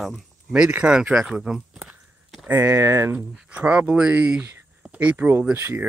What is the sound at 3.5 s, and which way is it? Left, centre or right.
Speech, right.